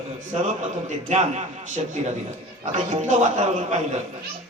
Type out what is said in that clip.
सर्वप्रथम ते ज्ञान शक्तीला दिलं. आता इथलं वातावरण पाहिलं.